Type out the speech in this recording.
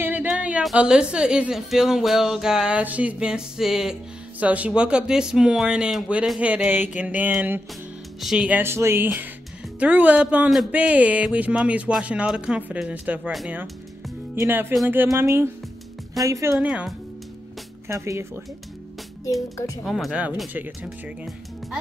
Getting it done, y'all. Alyssa isn't feeling well, guys. She's been sick. So she woke up this morning with a headache, and then she actually threw up on the bed, which mommy is washing all the comforters and stuff right now. You not feeling good, mommy? How you feeling now? Can I feel your forehead? Oh my God, we need to check your temperature again.